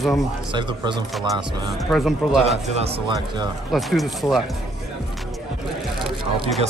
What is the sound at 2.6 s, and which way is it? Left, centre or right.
Speech, right.